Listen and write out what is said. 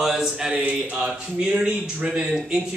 Was at a community-driven